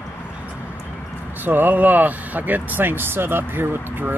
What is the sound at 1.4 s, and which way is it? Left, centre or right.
Speech, right.